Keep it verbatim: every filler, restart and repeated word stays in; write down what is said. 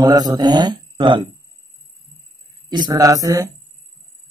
Molars होते हैं twelve. इस प्रकार से।